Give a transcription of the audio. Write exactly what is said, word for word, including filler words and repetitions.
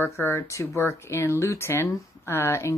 Worker to work in Luton, uh, in